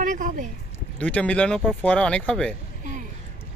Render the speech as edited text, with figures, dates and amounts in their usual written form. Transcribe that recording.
অনেক হবে। দুইটা মিলানোর পর ফোয়ারা অনেক হবে। হ্যাঁ।